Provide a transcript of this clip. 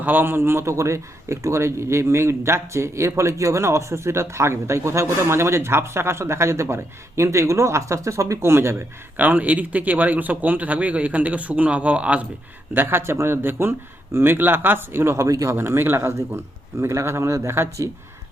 হাওয়া মতো করে একটু করে যে মেঘ যাচ্ছে, এর ফলে কী হবে না, অস্বস্তিটা থাকবে। তাই কোথাও কোথাও মাঝে মাঝে ঝাপসা আকাশটা দেখা যেতে পারে, কিন্তু এগুলো আস্তে আস্তে সবই কমে যাবে। কারণ এদিক থেকে এবার এগুলো সব কমতে থাকবে, এখান থেকে শুকনো আবহাওয়া আসবে। দেখাচ্ছে আপনাদের, দেখুন মেঘলা আকাশ, এগুলো হবে কি হবে না। মেঘলা আকাশ দেখুন, মেঘলা আকাশ আপনাদের দেখাচ্ছি।